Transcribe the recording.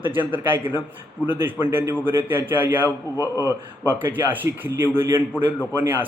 त्याच्यानंतर काय केलं, पु. ल. देशपांड्यांनी वगैरे त्यांच्या या वाक्याची अशी खिल्ली उडवली आणि पुढे लोकांनी.